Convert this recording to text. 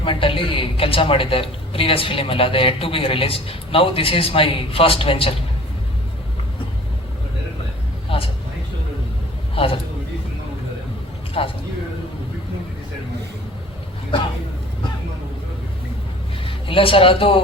ಅಲ್ಲಿ ಕೆಲಸ ಮಾಡಿದ್ದೆ ಪ್ರೀವಿಯಸ್ ಫಿಲಿಮಲ್ಲಿ, ಅದೇ to be release. Now this is my first venture. ಹಾಂ ಸರ್, ಹಾಂ ಸರ್, ಹಾಂ ಸರ್. ಇಲ್ಲ ಸರ್, ಅದು.